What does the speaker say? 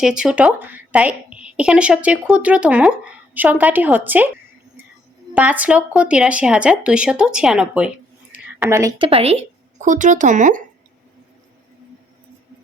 ছোট, তাই এখানে সবচেয়ে ক্ষুদ্রতম সংখ্যাটি হচ্ছে 5,83,296। আমরা লিখতে পারি ক্ষুদ্রতম।